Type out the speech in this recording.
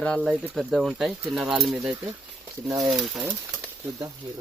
రాళ్ళు అయితే పెద్దగా ఉంటాయి, చిన్న రాళ్ళ మీద అయితే చిన్నగా ఉంటాయి. చూద్దాం.